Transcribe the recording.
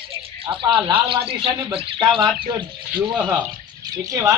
આપા લાલવાદી છે ને બધા વાત તો જુઓ હ એકે વાત.